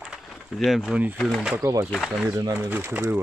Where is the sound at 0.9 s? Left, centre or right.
Right.